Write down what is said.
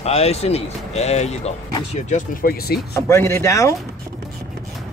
Nice and easy. There you go. This your adjustments for your seats. I'm bringing it down.